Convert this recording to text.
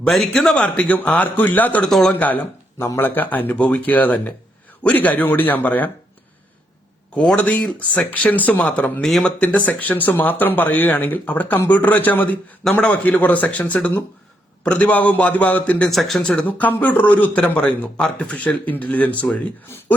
ഭരിക്കുന്ന പാർട്ടിക്കും ആർക്കും ഇല്ലാത്തടത്തോളം കാലം നമ്മളൊക്കെ അനുഭവിക്കുക തന്നെ. ഒരു കാര്യം കൂടി ഞാൻ പറയാം. കോടതിയിൽ സെക്ഷൻസ് മാത്രം, നിയമത്തിന്റെ സെക്ഷൻസ് മാത്രം പറയുകയാണെങ്കിൽ അവിടെ കമ്പ്യൂട്ടർ വെച്ചാൽ മതി. നമ്മുടെ വക്കീൽ കുറെ സെക്ഷൻസ് ഇടുന്നു, പ്രതിഭാഗവും വാദിഭാഗത്തിന്റെ സെക്ഷൻസ് ഇടുന്നു, കമ്പ്യൂട്ടർ ഒരു ഉത്തരം പറയുന്നു ആർട്ടിഫിഷ്യൽ ഇന്റലിജൻസ് വഴി.